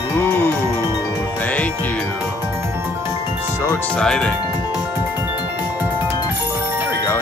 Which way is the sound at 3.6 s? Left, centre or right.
Centre.